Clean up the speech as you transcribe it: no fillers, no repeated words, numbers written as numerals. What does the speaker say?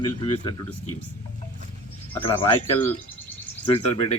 నిలిపివేసినటువంటి schemes. అక్కడ Raikal filter bed.